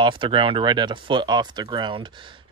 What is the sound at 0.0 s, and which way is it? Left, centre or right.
Speech, right.